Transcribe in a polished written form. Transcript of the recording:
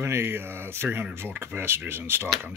Any 300 volt capacitors in stock. I'm